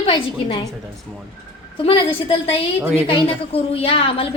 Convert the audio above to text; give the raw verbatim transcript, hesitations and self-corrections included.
पाहिजे की नाही? स्मॉल. तुम्हाला जर शीतलताई, तुम्ही काही नका करू, या आम्हाला.